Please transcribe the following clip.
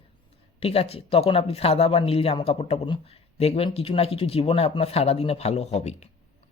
ঠিক আছে? তখন আপনি সাদা বা নীল জামা কাপড়টা পরুন, দেখবেন কিছু না কিছু জীবনে আপনার সারাদিনে ভালো হবে।